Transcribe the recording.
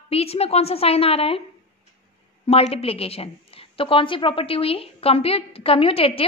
बीच में कौन सा साइन आ रहा है? मल्टीप्लिकेशन। तो कौन सी प्रॉपर्टी हुई? कम्यूटेटिव।